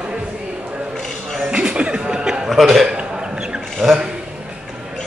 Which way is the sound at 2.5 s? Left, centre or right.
Centre.